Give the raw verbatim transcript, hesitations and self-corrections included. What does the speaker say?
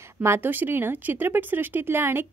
मातोश्रीनं चित्रपटसृष्टीतल्या अनेक.